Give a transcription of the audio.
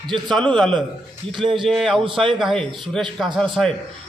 जे चालू झालं, इथले जे व्यावसायिक आहे सुरेश कासार साहेब.